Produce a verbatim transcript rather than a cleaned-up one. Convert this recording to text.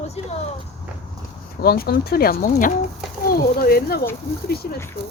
왕꿈틀이 안 먹냐? 어, 나 옛날 왕꿈틀이 싫어했어.